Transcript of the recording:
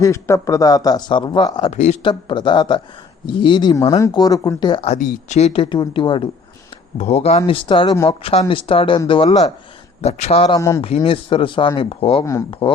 అభీష్ట ప్రదాత, సర్వ అభీష్ట ప్రదాత. ఏది మనం కోరుకుంటే అది ఇచ్చేటటువంటి వాడు. భోగాన్నిస్తాడు, మోక్షాన్నిస్తాడు. అందువల్ల దక్షారామం భీమేశ్వర స్వామి భోగ.